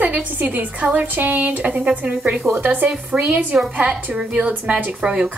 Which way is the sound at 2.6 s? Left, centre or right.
Right.